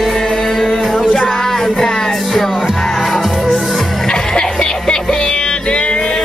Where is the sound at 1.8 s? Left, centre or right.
Left.